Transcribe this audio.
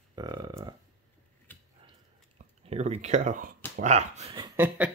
Here we go. Wow.